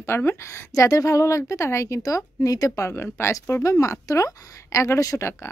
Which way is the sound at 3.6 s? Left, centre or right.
Left.